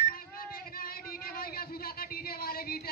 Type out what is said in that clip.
देखना है डीके भाई या सुधा का डीजे वाले जीते।